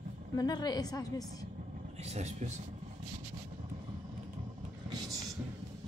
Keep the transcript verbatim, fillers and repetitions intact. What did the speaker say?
من الرئيس عشبسي. رئيس عشبس.